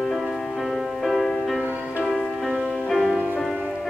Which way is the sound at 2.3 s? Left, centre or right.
Centre.